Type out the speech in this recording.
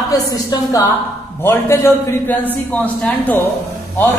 आपके सिस्टम का वोल्टेज और फ्रीक्वेंसी कांस्टेंट हो और।